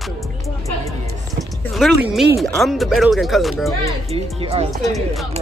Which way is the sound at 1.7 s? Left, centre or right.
Centre.